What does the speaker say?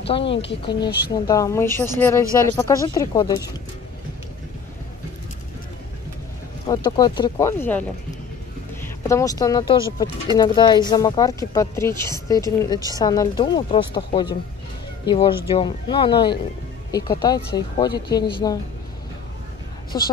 Тоненький, конечно, да. Мы еще с Лерой взяли. Покажи трико, дочь. Вот такое трико взяли. Потому что она тоже иногда из-за Макарки по 3-4 часа на льду мы просто ходим. Его ждем. Но она и катается, и ходит, я не знаю. Слушай,